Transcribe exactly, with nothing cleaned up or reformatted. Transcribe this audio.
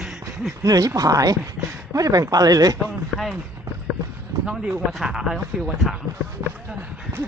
เหนื่อยชิบหาย ไม่ได้แบ่งปันอะไรเลย ต้องให้น้องดิวมาถามน้องฟิวมาถาม